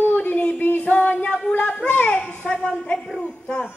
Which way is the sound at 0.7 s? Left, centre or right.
Left.